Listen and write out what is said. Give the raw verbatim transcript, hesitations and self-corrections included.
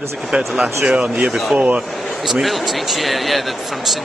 Does it compare to last year and the year before? I mean, It's built each year, yeah, the, from since.